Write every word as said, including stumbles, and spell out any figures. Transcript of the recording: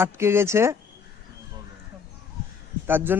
আটকে গেছে, তার জন্য।